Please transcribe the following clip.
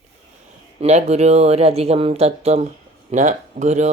ന ഗുരോരധികം തത്വം ന.